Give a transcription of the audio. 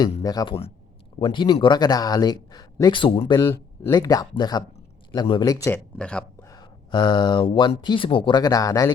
1นะครับผม วันที่ 1 กรกฎาคมเลข 0 เป็นเลขดับนะครับหลักหน่วยเป็นเลข 7 นะครับ วันที่ 16 กรกฎาคมได้เลข